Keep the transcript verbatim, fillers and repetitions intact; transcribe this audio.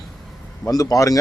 வந்து பாருங்கள்.